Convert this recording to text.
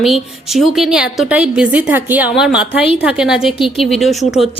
আমি শিহুকে নিয়ে এতটাই বিজি থাকি, আমার মাথায় থাকে না যে কি কি ভিডিও শ্যুট হচ্ছে।